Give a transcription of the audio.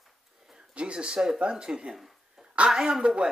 Jesus saith unto him, I am the way.